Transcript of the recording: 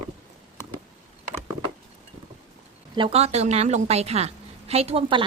แล้วก็เติมน้ำลงไปค่ะ ให้ท่วมฝรั่ง